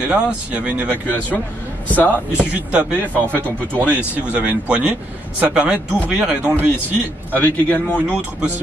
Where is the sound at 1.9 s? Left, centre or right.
Left.